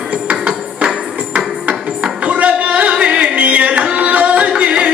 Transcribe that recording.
ಪುರಗವೇಣಿಯರೆಲ್ಲ.